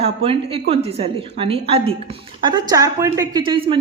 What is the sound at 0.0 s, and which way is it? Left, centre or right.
A woman's voice, right.